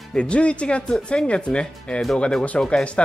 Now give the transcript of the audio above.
で、11月、先月ね、動画でご紹介した。